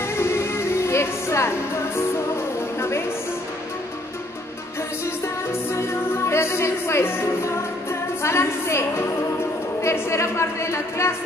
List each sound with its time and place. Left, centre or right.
0.1 s music: left
5.5 s music: left
9.8 s speech: left